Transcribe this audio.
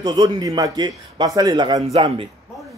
Tozondima ke basalelaka Nzambe.